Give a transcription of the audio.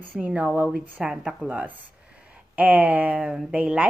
Ni Noah with Santa Claus. And they like